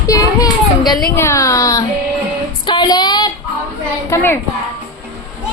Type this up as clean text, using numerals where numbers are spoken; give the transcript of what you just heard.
Your hands. Ang galing ah. Scarlett! Come here.